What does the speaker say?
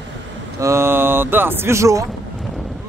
Да, свежо.